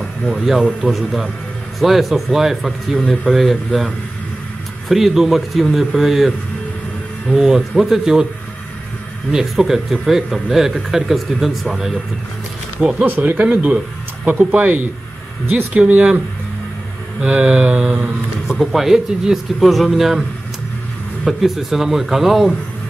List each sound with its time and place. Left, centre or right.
0.3 s speech: centre
1.8 s speech: centre
9.3 s speech: centre
13.0 s speech: right
17.2 s speech: centre
18.6 s speech: centre